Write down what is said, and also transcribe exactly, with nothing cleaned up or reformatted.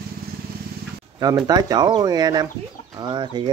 Rồi mình tới chỗ nghe anh em. À, thì.